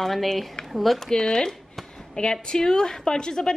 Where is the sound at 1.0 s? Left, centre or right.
Left.